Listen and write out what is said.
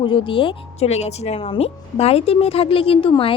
পুজো দিয়ে চলে গেছিলাম আমি। বাড়িতে মেয়ে থাকলে কিন্তু মায়ের।